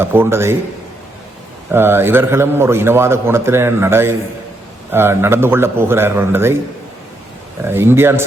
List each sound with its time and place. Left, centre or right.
0.0 s a man's voice: centre
1.7 s a man's voice: centre
7.6 s a man's voice: centre